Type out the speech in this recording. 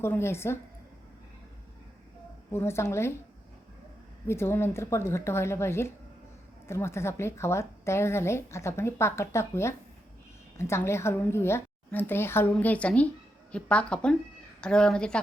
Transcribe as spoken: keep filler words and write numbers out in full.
करून घ्यायचं. पूर्ण चांगलं आहे वितळून नंतर परत घट्ट व्हायला पाहिजे. तर मस्त असं आपले खवा तयार झालं आहे. आता आपण हे पाकात टाकूया आणि चांगले हलवून घेऊया. नंतर हे हलवून घ्यायचं आणि हे पाक आपण रव्यामध्ये टाक.